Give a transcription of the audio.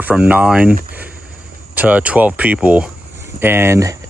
From 9 to 12 people, and